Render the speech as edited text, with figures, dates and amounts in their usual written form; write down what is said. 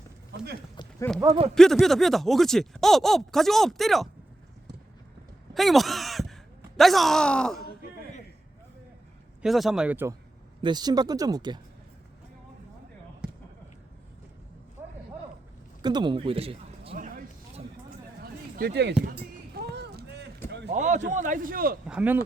비었다, 비었다, 비었다. 어, 그렇지. Up, up 가지고 up 때려. 형님 뭐. Nice. 회사 잠만 이것 좀. 내 신발 끈 좀 묶게. 끈도 못 묶고 있다 지금. 1대0이야 지금. 아, 종원 nice 슛. 화면.